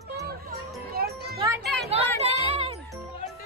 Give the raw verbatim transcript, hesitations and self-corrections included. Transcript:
Content, content.